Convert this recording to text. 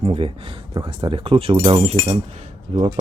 Mówię, trochę starych kluczy udało mi się tam wyłapać.